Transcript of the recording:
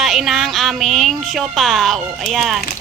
Kain ng aming siopaw. Ayan.